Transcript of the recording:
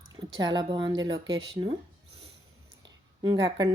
చాలా బాగుంది లొకేషను. ఇంకా అక్కడ.